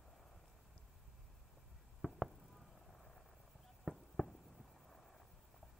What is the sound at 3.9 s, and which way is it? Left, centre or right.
Fireworks, centre.